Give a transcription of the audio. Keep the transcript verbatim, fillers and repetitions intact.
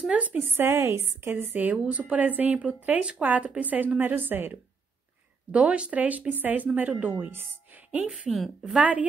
Os meus pincéis, quer dizer, eu uso, por exemplo, três, quatro pincéis número zero, dois, três pincéis número dois. Enfim, varia.